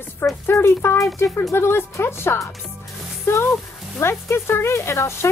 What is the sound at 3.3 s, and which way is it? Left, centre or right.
Speech, left.